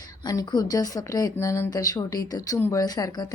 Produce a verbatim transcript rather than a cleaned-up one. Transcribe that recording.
आणि खूप जास्त प्रयत्नानंतर शेवटी इथं चुंबळसारखं.